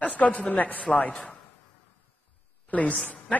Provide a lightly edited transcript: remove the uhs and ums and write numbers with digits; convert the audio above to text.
Let's go to the next slide, please. Next.